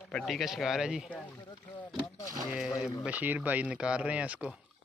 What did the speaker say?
पट्टी का शिकार है जी। ये बशीर भाई निकाल रहे हैं इसको।